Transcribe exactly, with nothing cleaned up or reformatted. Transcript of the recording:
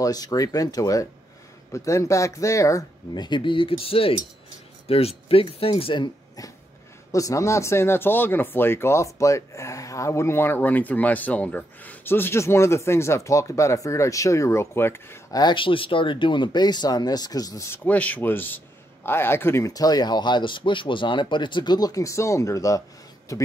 I scrape into it. But then back there, maybe you could see, there's big things, and listen, I'm not saying that's all gonna flake off, but I wouldn't want it running through my cylinder. So this is just one of the things I've talked about. I figured I'd show you real quick. I actually started doing the base on this 'cause the squish was, I, I couldn't even tell you how high the squish was on it, but it's a good looking cylinder. The, to be